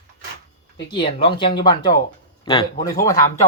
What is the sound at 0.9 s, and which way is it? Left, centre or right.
Speech, centre.